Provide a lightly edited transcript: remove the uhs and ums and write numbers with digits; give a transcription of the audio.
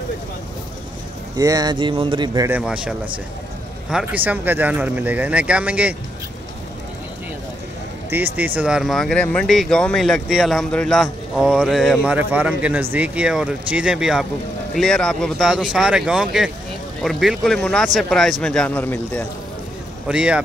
ये हैं जी मुंदरी भेड़े, माशाल्लाह से हर किस्म का जानवर मिलेगा। इन्हें क्या महंगे? 30-30 हज़ार मांग रहे हैं। मंडी गांव में ही लगती है अल्हम्दुलिल्लाह, और हमारे फार्म के नज़दीक ही है। और चीज़ें भी आपको क्लियर आपको बता दूं, सारे गांव के और बिल्कुल ही मुनासिब प्राइस में जानवर मिलते हैं। और ये आप।